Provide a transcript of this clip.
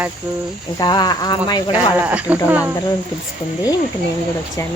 ఇంకా ఆ అమ్మాయి కూడా వాళ్ళ పుట్టింటి వాళ్ళందరూ పిలుచుకుంది. ఇంక నేను కూడా వచ్చాను.